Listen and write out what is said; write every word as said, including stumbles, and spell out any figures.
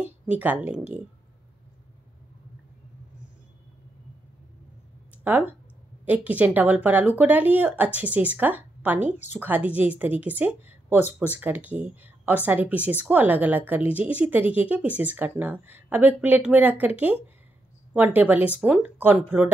निकाल लेंगे। अब एक किचन टॉवल पर आलू को डालिए, अच्छे से इसका पानी सुखा दीजिए इस तरीके से पोंछ पोंछ करके, और सारे पीसेस को अलग अलग कर लीजिए। इसी तरीके के पीसेस काटना। अब एक प्लेट में रख करके one table spoon cornflour.